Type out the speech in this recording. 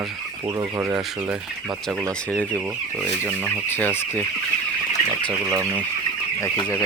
পুরো ঘরে আসলে বাচ্চাগুলো ছেড়ে দেব। তো এই জন্য হচ্ছে আজকে বাচ্চাগুলো আমি একই জায়গায়।